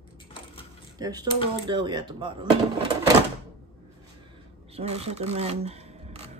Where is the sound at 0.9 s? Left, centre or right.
Centre.